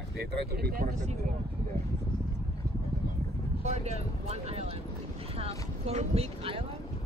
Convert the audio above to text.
They try to be connected there. More than one island. It have four big islands.